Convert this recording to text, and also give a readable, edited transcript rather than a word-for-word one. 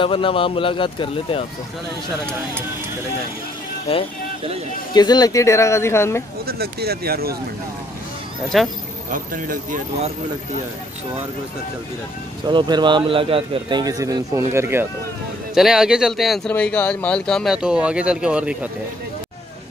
वरना वहाँ मुलाकात कर लेते हैं आपको। चलो इंशाअल्लाह कराएंगे, चले जाएंगे। हैं? चले जाएंगे। किस दिन लगती है डेरा गाजी खान में? उधर लगती रहती है हर रोज़ मंडी। अच्छा, हफ्ते भी लगती है, इतवार को भी लगती है, सोमवार को, इस तरह चलती रहती है। चलो फिर वहाँ मुलाकात करते हैं किसी दिन, फ़ोन करके आता हूँ। चलें आगे चलते हैं। अंसर भाई का आज माल कम है तो आगे चल के और दिखाते हैं।